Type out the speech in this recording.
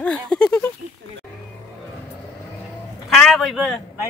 था बयबो।